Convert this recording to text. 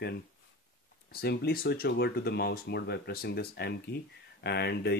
Can simply switch over to the mouse mode by pressing this M key, and